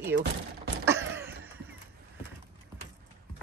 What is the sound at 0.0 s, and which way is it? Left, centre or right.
Speech, right.